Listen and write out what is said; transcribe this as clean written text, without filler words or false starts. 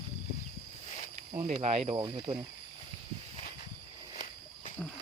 โอ้ได้หลายดอกอยู่ตัวนี้